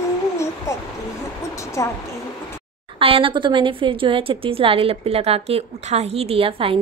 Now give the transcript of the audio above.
नहीं करते हैं, उठ जाते हैं। आयाना को तो मैंने फिर जो है 36 लारे लप्पे लगा के उठा ही दिया।